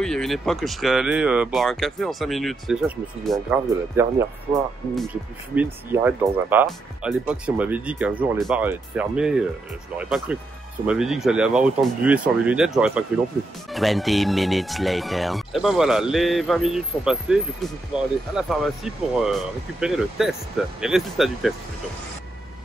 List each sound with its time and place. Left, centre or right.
0.0 s speech: centre
5.6 s speech: centre